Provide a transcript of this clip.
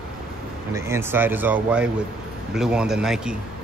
And the inside is all white with blue on the Nike.